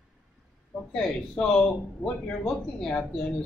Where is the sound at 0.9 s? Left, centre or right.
Centre.